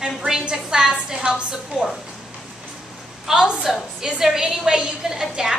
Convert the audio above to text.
And bring to class to help support? Also, is there any way you can adapt?